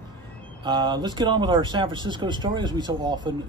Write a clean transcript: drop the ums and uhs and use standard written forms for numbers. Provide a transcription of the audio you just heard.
Let's get on with our San Francisco story, as we so often